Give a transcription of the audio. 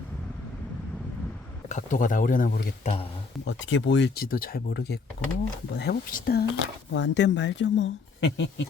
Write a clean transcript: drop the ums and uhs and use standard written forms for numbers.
각도가 나오려나 모르겠다. 어떻게 보일지도 잘 모르겠고 한번 해봅시다. 뭐 안 되면 말죠 뭐.